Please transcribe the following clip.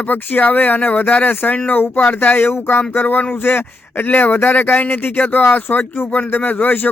પક્ષી આવે અને વધારે સૈણનો ઉપાડ થાય એવું કામ કરવાનું છે. એટલે વધારે કાંઈ નથી કહેતો. આ સોચ્યું પણ તમે જોઈ શકો.